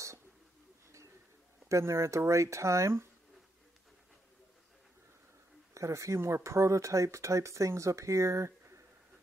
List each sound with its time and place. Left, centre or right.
1.7 s speech: right
5.8 s speech: right